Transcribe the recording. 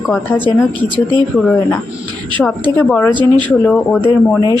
কথা যেন কিছুতেই ফুরোয় না। সবথেকে বড় জিনিস হলো ওদের মনের।